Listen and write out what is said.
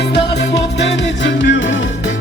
Sta słodkie niczym miód.